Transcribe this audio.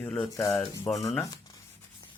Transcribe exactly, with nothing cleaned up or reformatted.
হলো তার বর্ণনা।